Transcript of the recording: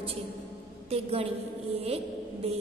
છે તે ગણીએ. 1, 2.